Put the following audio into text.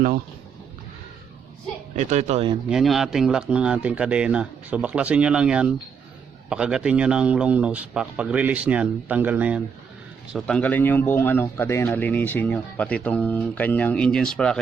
No? Ito, yan. Yan yung ating lock ng ating kadena. So baklasin nyo lang yan. Pakagatin nyo ng long nose. Pag release niyan, tanggal na yan. So tanggalin nyo yung buong kadena, linisin nyo. Pati itong kanyang engine sprocket.